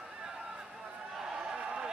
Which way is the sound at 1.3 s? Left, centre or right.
Right.